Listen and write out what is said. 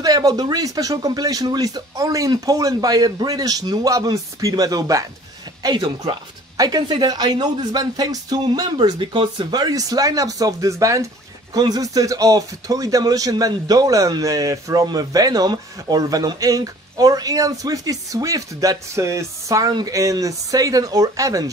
Today about the really special compilation released only in Poland by a British Nuovan speed metal band, Atomkraft. I can say that I know this band thanks to members, because various lineups of this band consisted of Tony Demolition Man Dolan from Venom or Venom Inc., or Ian Swifty Swift that sang in Satan or Avenged.